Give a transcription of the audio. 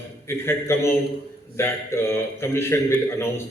It had come out that Commission will announce.